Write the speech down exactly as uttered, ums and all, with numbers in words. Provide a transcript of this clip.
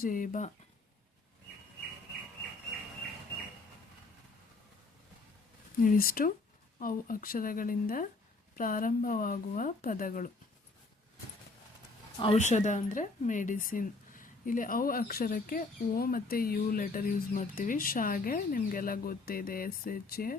ಜೇಬ. ಇವಿಷ್ಟು ಅವು ಅಕ್ಷರಗಳಿಂದ ಪ್ರಾರಂಭವಾಗುವ ಪದಗಳು. ಔಷಧ ಅಂದರೆ ಮೆಡಿಸಿನ್. ಇಲ್ಲಿ ಅವು ಅಕ್ಷರಕ್ಕೆ ಓ ಮತ್ತು you letter use ಮಾಡ್ತೀವಿ. ಶಾಗೆ ನಿಮಗೆಲ್ಲ ಗೊತ್ತಿದೆ, S H A.